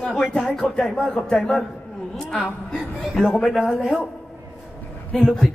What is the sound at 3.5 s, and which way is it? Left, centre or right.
Speech, centre.